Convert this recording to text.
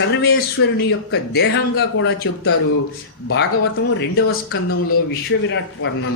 సర్వేశ్వరుని యొక్క దేహంగా కూడా చెప్తారు. భాగవతం 2వ స్కందంలో విశ్వవిరాట్ వర్ణన.